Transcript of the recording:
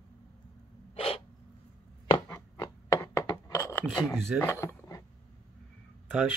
İki güzel taş.